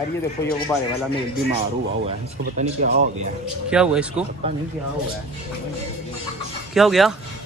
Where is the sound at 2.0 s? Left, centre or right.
Right.